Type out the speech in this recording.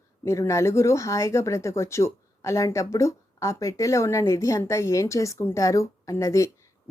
మీరు నలుగురు హాయిగా బ్రతకొచ్చు. అలాంటప్పుడు ఆ పెట్టెలో ఉన్న నిధి అంతా ఏం చేసుకుంటారు అన్నది.